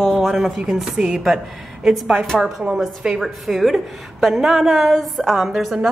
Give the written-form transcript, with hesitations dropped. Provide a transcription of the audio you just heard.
I don't know if you can see, but it's by far Paloma's favorite food. Bananas. There's another.